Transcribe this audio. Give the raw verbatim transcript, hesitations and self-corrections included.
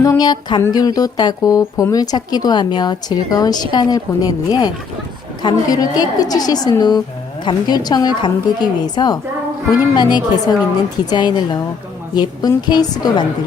농약 감귤도 따고 보물찾기도 하며 즐거운 시간을 보낸 후에 감귤을 깨끗이 씻은 후 감귤청을 담그기 위해서 본인만의 개성 있는 디자인을 넣어 예쁜 케이스도 만들고.